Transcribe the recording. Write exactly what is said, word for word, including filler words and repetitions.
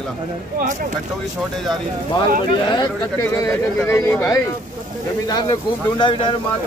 कट्टों की शॉर्टेज आ रही है। माल बढ़िया है, कट्टे जो ऐसे मिले ही नहीं भाई। जमींदार ने खूब ढूंढा भी माल।